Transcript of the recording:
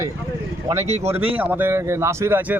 অনেকেই কর্মী, আমাদের নাসির আছে।